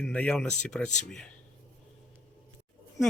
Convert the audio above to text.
Наявності працює. Ну,